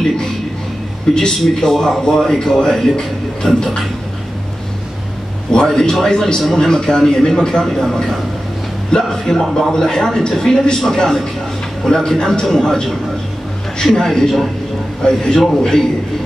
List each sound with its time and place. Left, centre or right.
1.1 s speech: centre
5.7 s speech: centre
13.9 s speech: centre
15.0 s a man's voice: centre